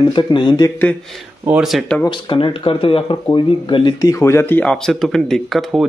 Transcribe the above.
तक नहीं देखते और set top box connect करते हो या फिर कोई भी गलती हो जाती है आपसे तो फिर दिक्कत हो।